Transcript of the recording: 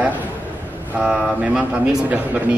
Memang kami sudah berniat.